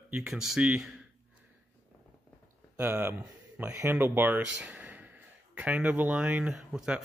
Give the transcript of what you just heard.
You can see my handlebars kind of align with that.